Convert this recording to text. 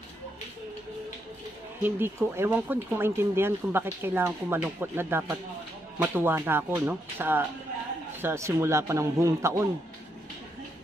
Hindi ko, ewan ko kung maintindihan kung bakit kailangan ko malungkot na dapat matuwa na ako, no? Sa simula pa ng buong taon.